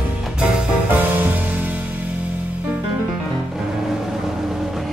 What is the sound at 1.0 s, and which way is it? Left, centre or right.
Music, right.